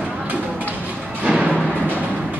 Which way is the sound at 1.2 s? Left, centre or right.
Centre.